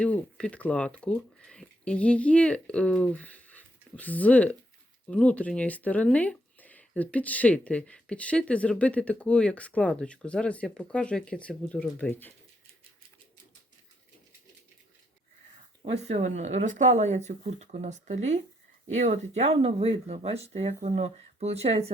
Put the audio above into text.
Цю підкладку, і її з внутрішньої сторони підшити, зробити таку як складочку. Зараз я покажу, як я це буду робити. Ось воно. Розклала я цю куртку на столі, і от явно видно, бачите, як воно виходить.